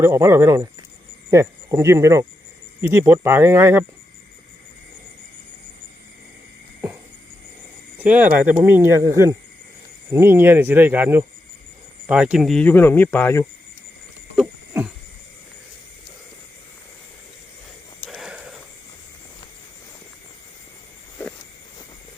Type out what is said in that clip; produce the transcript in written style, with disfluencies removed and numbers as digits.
ได้ออกมาแล้วพี่น้องเนี่ยผมยิ้มพี่น้อง วิธีปลดปลาง่ายๆครับ แช่อะไรแต่บ่มีเงียก็ขึ้น มีเงียนี่สิได้การอยู่ ปลากินดีอยู่พี่น้องมีปลาอยู่